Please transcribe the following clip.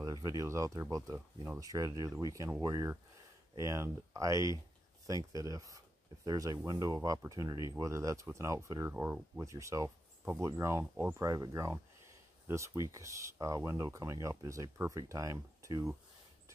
There's videos out there about the strategy of the weekend warrior, and I think that if there's a window of opportunity, whether that's with an outfitter or with yourself, public ground or private ground, this week's window coming up is a perfect time to